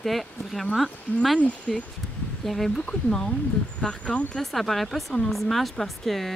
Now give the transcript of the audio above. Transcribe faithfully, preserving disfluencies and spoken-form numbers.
C'était vraiment magnifique. Il y avait beaucoup de monde. Par contre, là, ça apparaît pas sur nos images parce que.